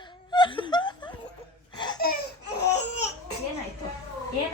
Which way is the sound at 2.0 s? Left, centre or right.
Left.